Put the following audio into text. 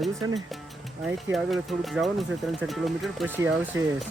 હજુ છે ને અહીંથી આગળ થોડુંક જવાનું છે, 3-4 કિલોમીટર પછી આવશે.